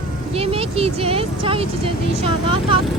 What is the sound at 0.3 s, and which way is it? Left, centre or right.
Speech, centre.